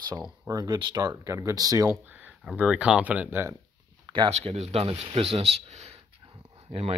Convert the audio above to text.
So we're in a good start. Got a good seal. I'm very confident that gasket has done its business in my